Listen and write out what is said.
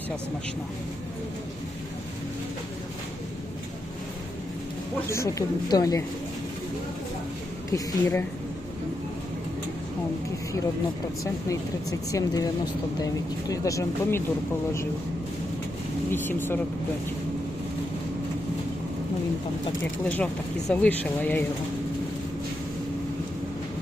Вся смачна. Що тут далі? Кефіри. Вон, кефір однопроцентний 37,99. Хтось навіть помідор положив. 8,45. Ну, він там так як лежав, так і залишила я його.